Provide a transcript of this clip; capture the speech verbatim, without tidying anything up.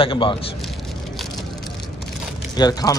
Second box. We got a common.